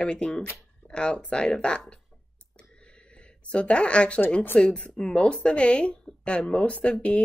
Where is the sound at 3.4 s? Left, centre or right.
Centre.